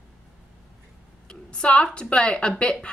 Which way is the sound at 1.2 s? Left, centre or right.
Centre.